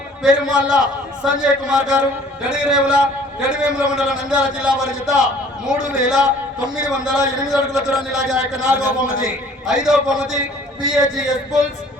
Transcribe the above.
పెరుమాళ్ళ సంజయ్ కుమార్ గారు, గడిరేవుల, గడివేముల మండలం, నంద్యాల జిల్లా వారి జత 3908 అడుగుల దూరాన్ని లాగి ఆ యొక్క నాలుగవ బహుమతి. ఐదవ బహుమతి పిఏజిఎస్ బుల్స్.